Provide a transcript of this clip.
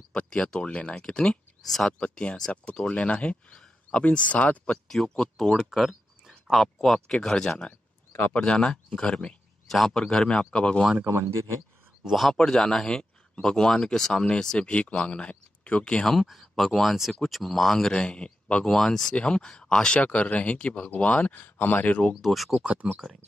पत्तियां तोड़ लेना है। कितनी? 7 पत्तियां यहाँ से आपको तोड़ लेना है। अब इन 7 पत्तियों को तोड़कर आपको आपके घर जाना है। कहाँ पर जाना है? घर में। जहाँ पर घर में आपका भगवान का मंदिर है वहाँ पर जाना है। भगवान के सामने इसे भीख मांगना है, क्योंकि हम भगवान से कुछ मांग रहे हैं, भगवान से हम आशा कर रहे हैं कि भगवान हमारे रोग दोष को खत्म करेंगे।